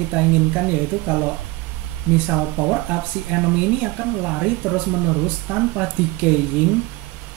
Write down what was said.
Kita inginkan yaitu kalau misal power up, si enemy ini akan lari terus menerus tanpa decaying.